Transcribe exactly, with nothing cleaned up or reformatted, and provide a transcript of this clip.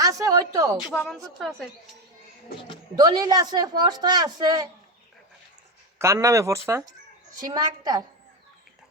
আছে ওই তো প্রমাণপত্র আছে, দলিল আছে, ফর্সা আছে। কার নামে ফর্সা? সীমা আক্তার।